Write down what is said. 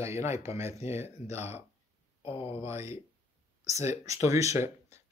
Je najpametnije da se što više.